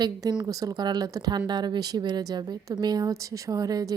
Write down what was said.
একদিন গোসল করালে তো ঠান্ডা আরও বেশি বেড়ে যাবে। তো মেয়ে হচ্ছে শহরে যে।